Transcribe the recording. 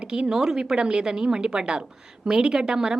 నోరు విప్పడం లేదని మండిపడ్డారు. మేడిగడ్డ.